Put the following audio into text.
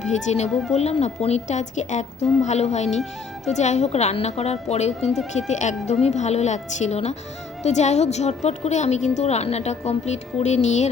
ভেজে নেব। বললাম না পনিরটা আজকে একদম ভালো হয়নি। তো যাই হোক, রান্না করার পরেও কিন্তু খেতে একদমই ভালো লাগছিল না। তো যাই হোক, ঝটপট করে আমি কিন্তু রান্নাটা কমপ্লিট করে নিয়ে।